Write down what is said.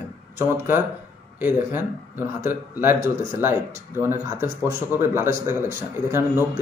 চমৎকার। এই দেখেন যখন হাতের লাইট জ্বলতেছে, লাইট যখন হাতের স্পর্শ করবে ব্লাডের সাথে কালেকশন। এই দেখেন আমি নখ।